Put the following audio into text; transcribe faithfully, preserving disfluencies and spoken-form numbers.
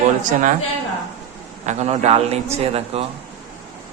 বলছে না, এখনো ডাল নিচ্ছে দেখো।